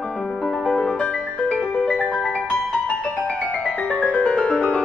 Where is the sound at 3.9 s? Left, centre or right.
Left.